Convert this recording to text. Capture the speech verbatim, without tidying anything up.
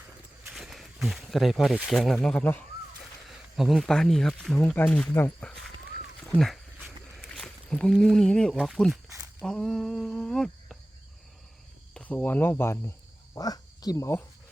นี่ก็ได้พ่อเด็กแกงแล้วเนาะครับเนาะ มาเบิ่งปลานี่ครับมาเบิ่งปลานี่พี่น้อง คุณน่ะ มาเบิ่งงูนี่ได้ออกคุณป๊อด ตะวันว่าบานนี่ว้ากิมเอา